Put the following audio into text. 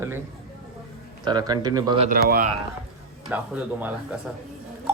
तर कंटिन्यू बघत राहा, दाखवतो तुम्हाला कसं.